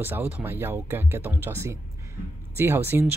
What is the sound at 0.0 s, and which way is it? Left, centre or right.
Speech, centre.